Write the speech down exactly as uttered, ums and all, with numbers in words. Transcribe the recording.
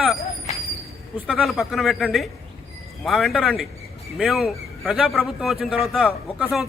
పుస్తకాలు పక్కన పెట్టండి, మా వెంట రండి. మేము ప్రజాప్రభుత్వం వచ్చిన తర్వాత ఒక్క సంవత్సరం.